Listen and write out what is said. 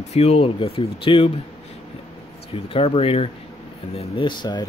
Fuel, it'll go through the tube, through the carburetor, and then this side.